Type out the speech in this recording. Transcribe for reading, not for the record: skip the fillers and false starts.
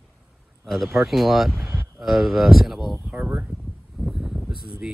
The parking lot of Sanibel Harbor. This is the